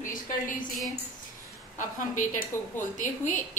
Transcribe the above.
Greece कर लीजिए। अब हम बेटर को घोलते हुए।